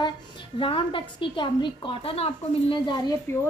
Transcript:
रामटेक्स की cambric cotton आपको मिलने जा रही है, प्योर।